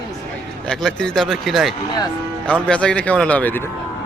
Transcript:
1,30,000 আপনার কিনাই। এখন বেচা কিনে কেমন হলো হবে এদিনে?